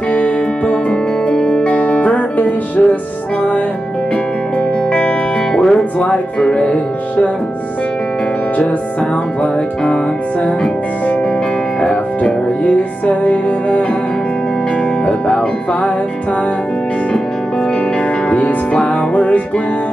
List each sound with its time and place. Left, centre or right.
0.1 s music: left
5.5 s music: centre
5.9 s speech: left
11.8 s music: left
18.3 s music: left